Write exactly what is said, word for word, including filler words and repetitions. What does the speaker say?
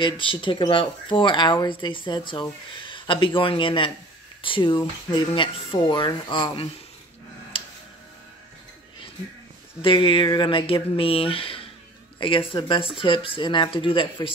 It should take about four hours, they said, so I'll be going in at two, leaving at four. Um, they're gonna give me, I guess, the best tips, and I have to do that for